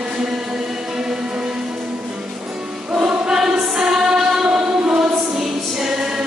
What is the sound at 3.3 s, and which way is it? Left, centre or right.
Choir, centre.